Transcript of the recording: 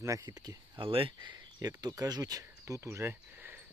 Знахідки, але, як то кажуть, тут уже.